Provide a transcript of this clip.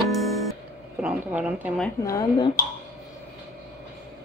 Pronto, agora não tem mais nada.